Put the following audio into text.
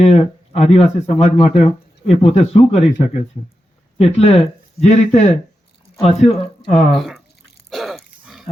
આદિવાસી સમાજ માટે એ પોતે શું કરી શકે છે. એટલે જે રીતે.